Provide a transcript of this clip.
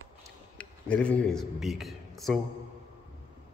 The living room is big. So.